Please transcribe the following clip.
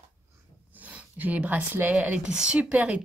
J'ai les bracelets, elle était super.